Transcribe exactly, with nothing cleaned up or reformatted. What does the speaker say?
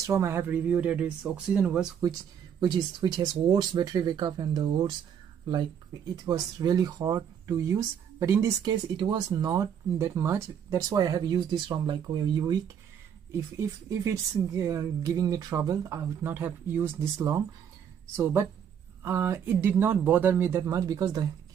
ROM I have reviewed it is Oxygen O S, which which is which has worse battery backup and the worse, like it was really hard to use. But in this case it was not that much. That's why I have used this ROM like a week. If if if it's uh, giving me trouble, I would not have used this long. So but uh, it did not bother me that much because the